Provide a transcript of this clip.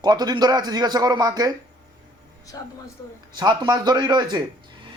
কতদিন ধরে আছে জিজ্ঞাসা করো মাকে। 7 মাস ধরে। 7 মাস ধরেই রয়েছে।